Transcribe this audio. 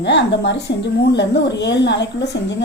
அந்த மாதிரி செஞ்சு 3லேருந்து ஒரு 7 நாளைக்குள்ளே செஞ்சுங்க.